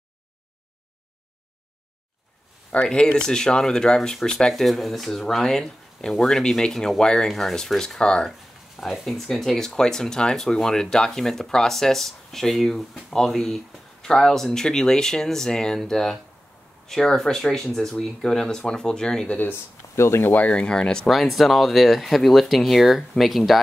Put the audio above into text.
All right, hey, this is Sean with The Driver's Perspective, and this is Ryan, and we're going to be making a wiring harness for his car. I think it's going to take us quite some time, so we wanted to document the process, show you all the trials and tribulations, and share our frustrations as we go down this wonderful journey that is building a wiring harness. Ryan's done all the heavy lifting here, making